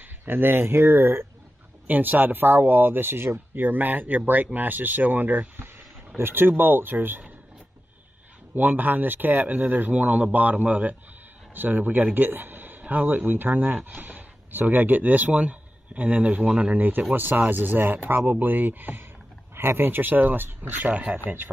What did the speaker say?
And then here inside the firewall, this is your brake master cylinder. There's two bolts. There's one behind this cap, and then there's one on the bottom of it. So we got to get, oh look, we can turn that. So we got to get this one, and then there's one underneath it. What size is that? Probably half inch or so. Let's try a half inch first.